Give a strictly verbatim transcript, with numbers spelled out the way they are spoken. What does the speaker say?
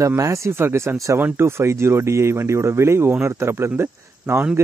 இந்த Massey Ferguson seven two five zero D I வண்டியோட விலை ஓனர் தரப்புலேருந்து நான்கு.